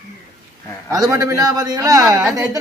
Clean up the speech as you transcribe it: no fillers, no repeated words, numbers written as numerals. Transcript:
அது மட்டும் இல்லாம பாத்தீங்களா, அந்த.